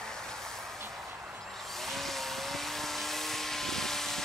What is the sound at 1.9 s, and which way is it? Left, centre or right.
Vehicle, centre.